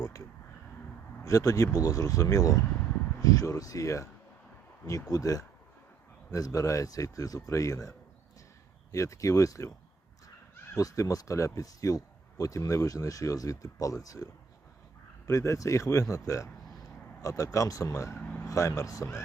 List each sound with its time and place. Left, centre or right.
0.0 s a man's voice: left
5.1 s a man's voice: left
10.8 s a man's voice: left
15.3 s a man's voice: left